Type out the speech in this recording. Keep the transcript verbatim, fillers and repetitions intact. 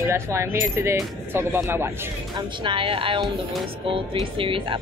That's why I'm here today to talk about my watch. I'm Shania. I own the Rose Gold three Series.